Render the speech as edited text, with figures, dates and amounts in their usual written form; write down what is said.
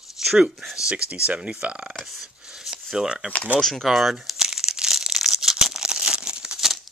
Trout, 60-75. Filler and promotion card.